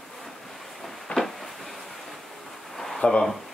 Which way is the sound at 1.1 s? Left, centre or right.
Left.